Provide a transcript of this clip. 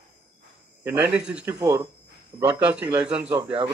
In 1964, the broadcasting license of the